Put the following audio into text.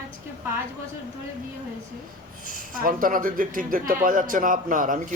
আজকে 5 বছর ধরে বিয়ে হয়েছে। সন্তানাদের দিক ঠিক দেখতে পাওয়া যাচ্ছে না আপনার, আমি কি।